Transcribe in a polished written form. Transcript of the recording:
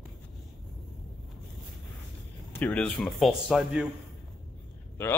Here it is from the false side view. There are